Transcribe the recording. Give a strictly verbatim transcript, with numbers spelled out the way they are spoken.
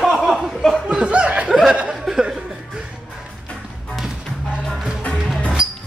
What is that?